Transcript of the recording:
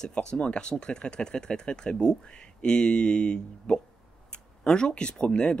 C'est forcément un garçon très très très très très très très beau. Et bon, un jour qui se promenait.